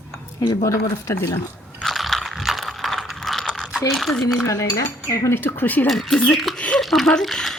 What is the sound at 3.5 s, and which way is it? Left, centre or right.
Mechanisms, centre.